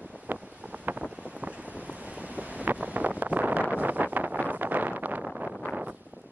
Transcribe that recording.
(no speech)